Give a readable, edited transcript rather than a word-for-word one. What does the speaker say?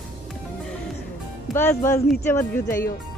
बस बस नीचे मत गिर जाइयो।